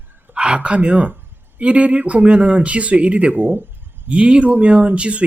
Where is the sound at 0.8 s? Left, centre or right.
Right.